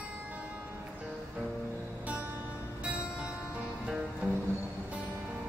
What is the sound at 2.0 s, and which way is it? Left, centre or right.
Music, centre.